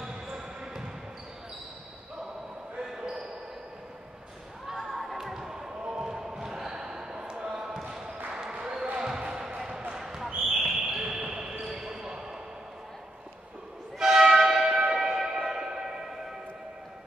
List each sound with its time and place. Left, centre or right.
2.8 s basketball bounce: centre
4.8 s basketball bounce: centre
5.2 s basketball bounce: centre
8.3 s applause: centre
9.0 s basketball bounce: centre
13.9 s train: centre
15.4 s music: centre